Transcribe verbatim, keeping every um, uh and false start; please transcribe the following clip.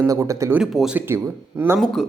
എന്ന കൂട്ടത്തിൽ ഒരു പോസിറ്റീവ് നമുക്ക്.